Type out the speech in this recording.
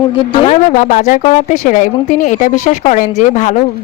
আমার বাবা বাজার করাতে সেরা এবং তিনি এটা বিশ্বাস করেন যে ভালো।